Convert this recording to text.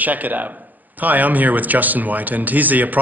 Check it out. Hi, I'm here with Justin White, and he's the